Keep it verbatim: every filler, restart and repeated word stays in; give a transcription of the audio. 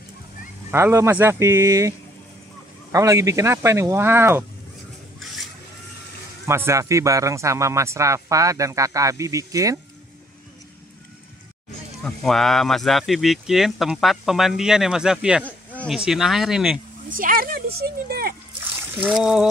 Halo Mas Zafi. Kamu lagi bikin apa ini? Wow. Mas Zafi bareng sama Mas Rafa dan Kakak Abi bikin. Wah, Mas Zafi bikin tempat pemandian ya Mas Zafi ya. Ngisiin air ini. Isi airnya di sini, Dek. Wow.